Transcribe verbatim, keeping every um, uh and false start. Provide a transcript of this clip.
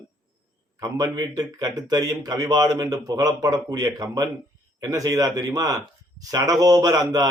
கம்பன் வீட்டு கட்டுத்தறியும் கவிபாடும் என்று புகழப்படக்கூடிய கம்பன் என்ன செய்தார் தெரியுமா? சடகோபர் அந்த.